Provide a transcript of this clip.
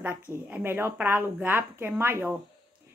Daqui. É melhor para alugar porque é maior.